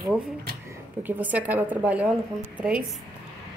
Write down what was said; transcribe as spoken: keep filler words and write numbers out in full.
Novo, porque você acaba trabalhando com três.